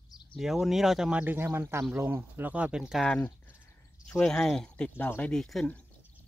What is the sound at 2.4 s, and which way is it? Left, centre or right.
Speech, right.